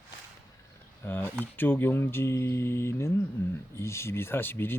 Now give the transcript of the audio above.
이쪽 용지는 22, 41.